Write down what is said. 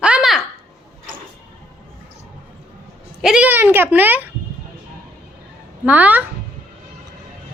আমা, এদিকে এলেন কি আপনি? মা।